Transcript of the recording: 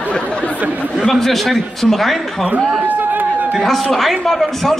Wir machen es ja schrecklich. Zum Reinkommen, den hast du einmal beim Sound.